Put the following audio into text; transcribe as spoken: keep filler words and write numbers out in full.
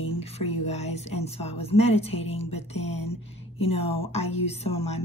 For you guys, and so I was meditating, but then, you know, I used some of my